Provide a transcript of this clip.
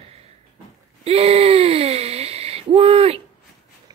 Why?